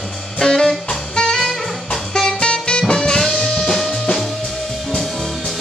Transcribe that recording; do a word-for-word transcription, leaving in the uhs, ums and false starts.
(no speech)